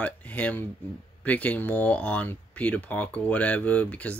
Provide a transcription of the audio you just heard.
Him picking more on Peter Parker or whatever, because